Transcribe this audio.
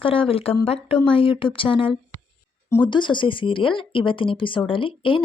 ನಮಸ್ಕಾರ, welcome back to my YouTube channel. ಮುದ್ದು ಸೊಸೆ ಸೀರಿಯಲ್ ಇವತ್ತಿನ ಎಪಿಸೋಡಲ್ಲಿ.